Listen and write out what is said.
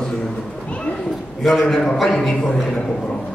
Ei ole väga palju viikorgi lõpuproov.